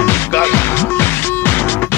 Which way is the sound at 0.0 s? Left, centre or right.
Left.